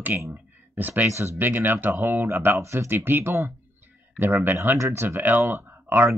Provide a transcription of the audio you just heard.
The space was big enough to hold about 50 people. There have been hundreds of El.